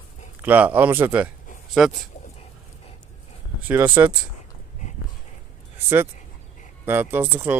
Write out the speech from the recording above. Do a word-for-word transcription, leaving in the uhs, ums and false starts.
Klaar, allemaal zitten. Zet. Shira, zet. Zet. Nou, dat is de grote.